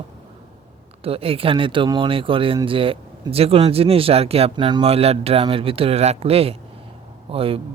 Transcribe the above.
তো এখানে তো মনে করেন যে যে কোনো জিনিস আর কি আপনার ময়লার ড্রামের ভিতরে রাখলে ওই।